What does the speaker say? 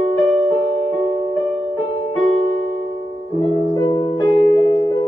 (no speech)